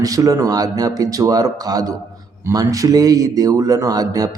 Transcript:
మనుషులను ఆజ్ఞాపించువారు కాదు, మనుషులే ఈ దేవుళ్లను.